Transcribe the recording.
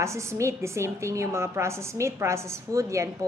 Processed meat, the same thing yung mga processed meat, processed food, yan po.